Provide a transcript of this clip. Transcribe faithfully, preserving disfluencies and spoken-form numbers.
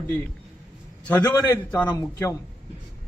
చదువు అనేది చాలా ముఖ్యం.